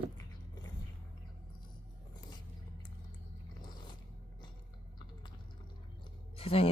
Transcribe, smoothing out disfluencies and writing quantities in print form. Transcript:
세상에.